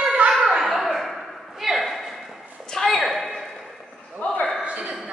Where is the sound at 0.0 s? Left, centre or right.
Centre.